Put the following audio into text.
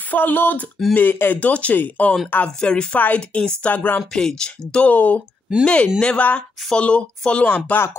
Followed May Edochie on her verified Instagram page, though May never follow am back.